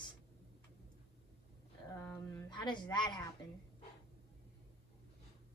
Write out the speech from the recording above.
How does that happen?